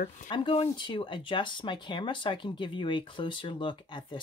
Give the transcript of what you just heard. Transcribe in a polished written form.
I'm going to adjust my camera so I can give you a closer look at this.